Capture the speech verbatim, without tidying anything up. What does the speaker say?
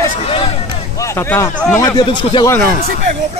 Tá, tá. Não adianta discutir agora, não.